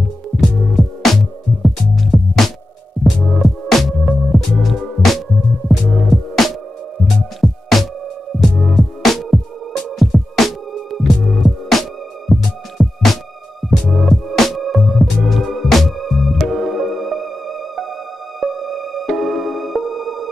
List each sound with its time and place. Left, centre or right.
0.7 s music: centre